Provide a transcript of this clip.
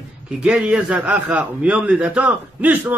כי גר יהיה זרעך ומיום לידתו נישט.